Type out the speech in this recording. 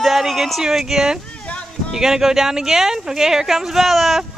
Daddy get you again? You going to go down again? Okay, here comes Bella.